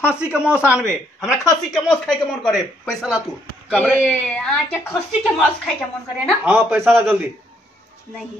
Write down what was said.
खस्सी के मांस आनबे, हमरा खस्सी के मांस खाय के मन करे। पैसा ला तू कमरे। ए अहाँ के खस्सी के मांस खाय के मन करे ना? हां पैसा ला जल्दी। नहीं।